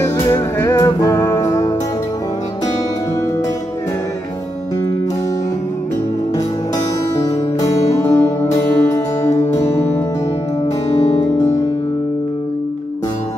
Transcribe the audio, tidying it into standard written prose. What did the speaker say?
In heaven. Yeah.